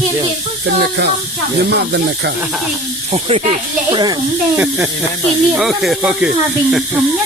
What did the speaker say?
သနပ်ခါး၊ မြန်မာ့သနပ်ခါး။ Đại lễ cúng đền kỷ niệm 50 năm hòa bình thống nhất.